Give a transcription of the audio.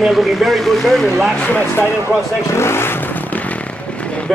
Looking very good, very relaxed from that stadium cross section.